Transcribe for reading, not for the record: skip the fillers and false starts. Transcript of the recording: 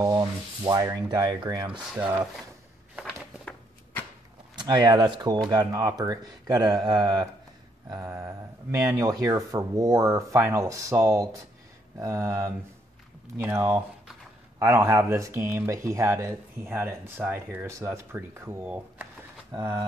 And wiring diagram stuff. Oh yeah, that's cool. Got a manual here for War Final Assault. You know, I don't have this game, but he had it. He had it inside here, so that's pretty cool.